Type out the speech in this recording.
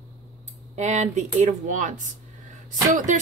And the Eight of Wands. So there's